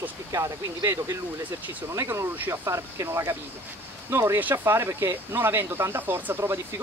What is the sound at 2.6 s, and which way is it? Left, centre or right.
Speech, right.